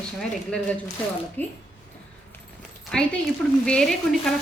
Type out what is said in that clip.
విషయమే రెగ్యులర్గా చూసే వాళ్ళకి. అయితే ఇప్పుడు వేరే కొన్ని కలర్స్.